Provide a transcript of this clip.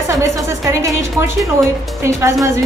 Saber se vocês querem que a gente continue, se a gente faz mais vídeos.